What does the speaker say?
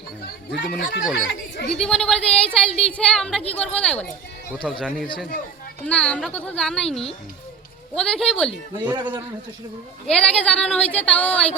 দিদিমণি কি বলে? দিদিমণি বলে যে এই চাইল দিয়েছে, আমরা কি করবো তাই বলে। কোথাও জানিয়েছেন? না, আমরা কোথাও জানাইনি, ওদেরকেই বলি। এর আগে জানানো হয়েছে, তাও এই।